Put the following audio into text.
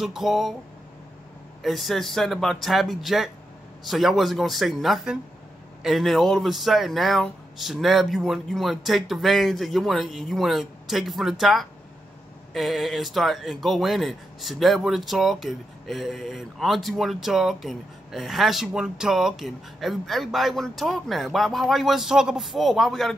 Call and said something about Tabby Jet, so y'all wasn't gonna say nothing. And then all of a sudden now, Seneb, you want to take the veins and you want to take it from the top and start and go in, and Seneb want to talk, and Auntie want to talk, and Hashi want to talk, and everybody want to talk now. Why you wasn't talking before? Why we gotta